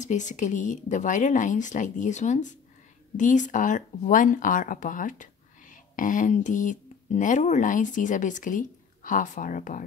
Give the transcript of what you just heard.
Basically, the wider lines like these ones, these are 1 hour apart, and the narrower lines, these are basically half hour apart.